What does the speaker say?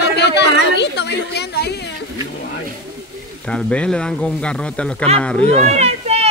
Tal vez le dan con un garrote a los que andan arriba.